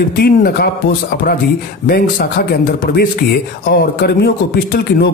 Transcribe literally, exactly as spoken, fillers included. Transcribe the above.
तीन नकाबपोश अपराधी बैंक शाखा के अंदर प्रवेश किए और कर्मियों को पिस्टल की नोक।